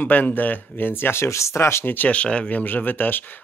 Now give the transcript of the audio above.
Będę, więc ja się już strasznie cieszę, wiem, że wy też.